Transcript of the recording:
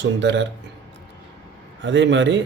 சுந்தரர். அதே மாதிரி.